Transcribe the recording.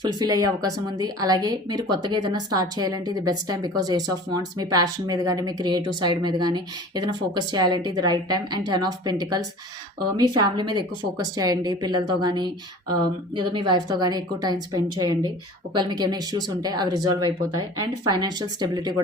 Fulfil అయ్యే అవకాశం ఉంది. అలాగే మీరు కొత్తగా ఏదైనా స్టార్ట్ చేయాలంటే ఇది best time, because Ace of Wands. Me passion మీద కానీ, మీ క్రియేటివ్ సైడ్ మీద కానీ ఏదైనా ఫోకస్ చేయాలంటే ఇది right time. And Ten of Pentacles, me family మీద ఎక్కువ ఫోకస్ చేయండి. పిల్లలతో కానీ లేదా మీ వైఫ్తో కానీ ఎక్కువ టైం స్పెండ్ చేయండి. ఒకవేళ మీకు ఏమైనా ఇష్యూస్ ఉంటే అవి రిజాల్వ్ అయిపోతాయి. And financial stability కూడా.